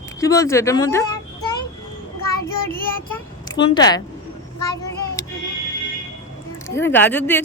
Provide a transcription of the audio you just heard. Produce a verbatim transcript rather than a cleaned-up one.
কি বলছো এটার মধ্যে? একটাই গাজর দিয়েছে। কোনটায়? গাজরের এখানে। এখানে গাজর দিয়ে।